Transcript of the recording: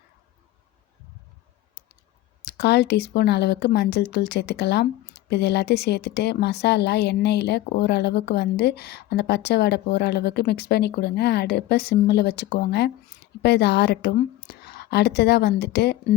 1/4 teaspoon அளவுக்கு மஞ்சள் தூள் சேர்த்துக்கலாம். இப்போ இது எல்லாத்தையும் சேர்த்துட்டு மசாலா எண்ணெயில் ஓரளவுக்கு வந்து அந்த பச்சை வாடை போகிற அளவுக்கு மிக்ஸ் பண்ணி கொடுங்க. அடுப்பை சிம்மில் வச்சுக்கோங்க. இப்போ இது ஆறட்டும். அடுத்ததாக வந்துட்டு.